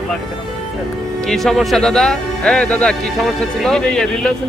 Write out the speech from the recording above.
কি সমস্যা দাদা? এ দাদা, কি সমস্যা ছিল? রিলেশন।